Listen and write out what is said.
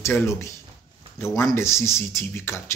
Hotel lobby, the one the CCTV captured.